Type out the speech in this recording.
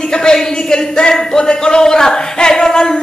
Capelli che il tempo decolora e non.